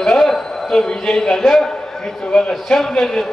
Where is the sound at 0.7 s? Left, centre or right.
Centre.